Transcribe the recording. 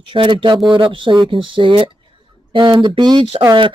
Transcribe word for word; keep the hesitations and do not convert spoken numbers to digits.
Try to double it up so you can see it. And the beads are